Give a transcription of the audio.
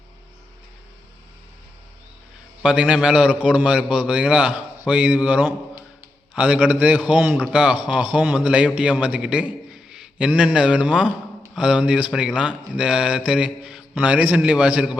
பார்த்தீங்கன்னா மேலே ஒரு கோடு மாதிரி போகுது பார்த்தீங்களா, போய் இது வரும். அதுக்கடுத்து ஹோம் இருக்கா, ஹோம் வந்து லைவ் டிவியாக மாற்றிக்கிட்டு என்னென்ன வேணுமோ அதை வந்து யூஸ் பண்ணிக்கலாம். இந்த தெரியும் நான் ரீசெண்ட்லி வாட்ச் இருக்குது.